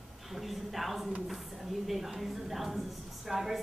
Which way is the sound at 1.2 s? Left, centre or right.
Centre.